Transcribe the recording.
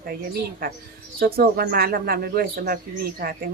ค่ะยายมี่ค่ะโชคๆมันๆลำๆด้วยๆสำหรับคลิปนี้ค่ะแตง